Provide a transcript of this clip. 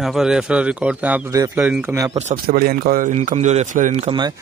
यहाँ पर referral record पे आप रेफरल इनकम, यहाँ पर सबसे बढ़िया इनका इनकम जो रेफरल इनकम है।